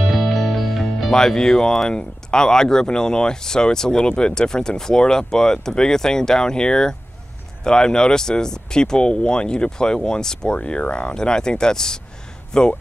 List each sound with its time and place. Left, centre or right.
0.0 s music: centre
1.1 s speech: centre